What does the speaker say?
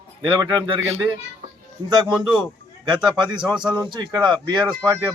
నిలబెట్టడం జరిగింది. ఇంతకుముందు గత 10 సంవత్సరాల నుంచి ఇక్కడ బీఆర్ఎస్ పార్టీ.